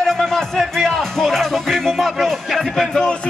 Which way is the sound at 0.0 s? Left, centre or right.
Centre.